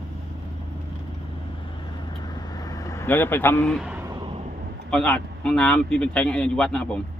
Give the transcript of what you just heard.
เดี๋ยวจะไปทำความสะอาดห้องน้ำที่เป็นแท้งอยู่วัดนะครับผม